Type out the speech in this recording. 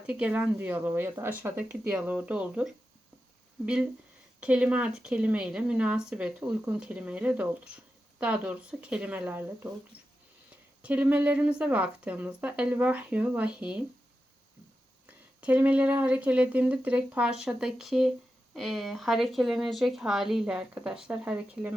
Gelen diyaloğu ya da aşağıdaki diyaloğu doldur. Bir kelimat kelime ile münasebeti uygun kelimeyle doldur. Daha doğrusu kelimelerle doldur. Kelimelerimize baktığımızda el vahyu vahiy. Kelimeleri harekelediğimde direkt parçadaki harekelenecek haliyle arkadaşlar harekeleme.